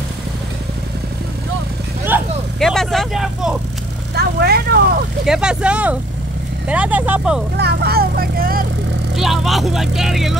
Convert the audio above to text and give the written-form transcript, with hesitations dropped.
¿Qué pasó? Está bueno. ¿Qué pasó? Espérate, sapo. Clavado va a quedar. Clavado va a quedar en el